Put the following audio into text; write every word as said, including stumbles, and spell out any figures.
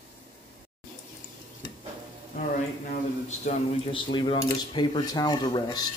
Alright, now that it's done, we just leave it on this paper towel to rest.